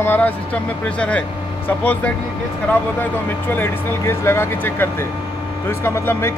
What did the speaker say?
हमारा सिस्टम में प्रेशर है। सपोज that ये गेज खराब होता है तो हम actual additional gauge लगा के चेक करते हैं। तो इसका मतलब मैं